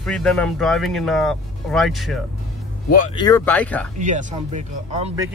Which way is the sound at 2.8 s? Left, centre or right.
Left.